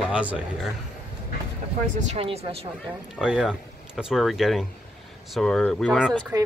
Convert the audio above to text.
Plaza here. Of course, there's Chinese restaurant there. Oh yeah, that's where we're getting. So we went.